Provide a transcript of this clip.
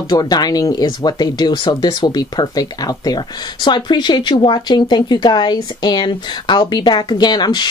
Outdoor dining is what they do, so this will be perfect out there. So I appreciate you watching. Thank you guys, and I'll be back again. I'm